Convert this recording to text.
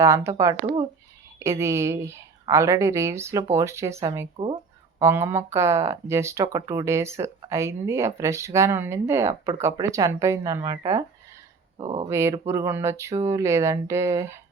దాంతోపాటు ఇది ఆల్రెడీ రీల్స్లో పోస్ట్ చేశా మీకు. వంగ మొక్క జస్ట్ ఒక 2 డేస్ అయింది, ఫ్రెష్గానే ఉండింది, అప్పటికప్పుడే చనిపోయింది అనమాట. సో వేరు పురుగు ఉండొచ్చు, లేదంటే.